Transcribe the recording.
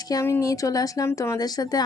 আজকে আমি নিয়ে চলে আসলাম তোমাদের সাথে।